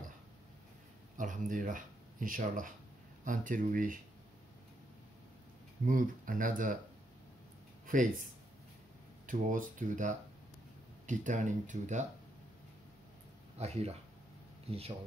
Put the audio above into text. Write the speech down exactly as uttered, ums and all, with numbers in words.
Alhamdulillah, inshallah, until we move another phase towards to the returning to the Akhirah, inshallah.